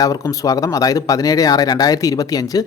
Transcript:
എല്ലാവർക്കും സ്വാഗതം. അതായത് 17/6/2025.